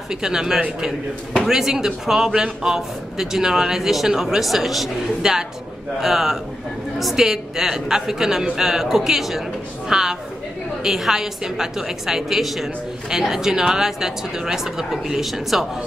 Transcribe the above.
African American, raising the problem of the generalization of research that state African Caucasian have a higher sympathoexcitation and generalize that to the rest of the population. So